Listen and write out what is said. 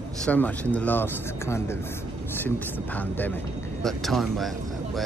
So much in the last kind of, since the pandemic, that time where